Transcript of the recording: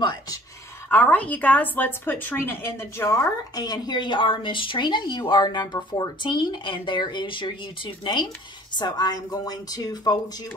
Much. All right, you guys, let's put Trina in the jar. And here you are, Miss Trina. You are number 14, and there is your YouTube name. So I am going to fold you